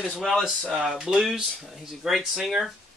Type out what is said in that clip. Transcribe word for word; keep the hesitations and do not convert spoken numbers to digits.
As well as uh, blues. He's a great singer.